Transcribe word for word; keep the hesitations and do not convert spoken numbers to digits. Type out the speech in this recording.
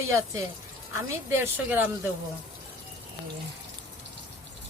আছে, আমি দেড়শো গ্রাম দেবো।